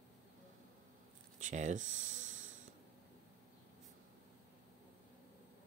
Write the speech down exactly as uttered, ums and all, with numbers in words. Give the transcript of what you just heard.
Chess.